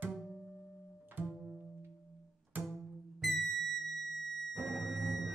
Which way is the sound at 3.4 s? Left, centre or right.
Centre.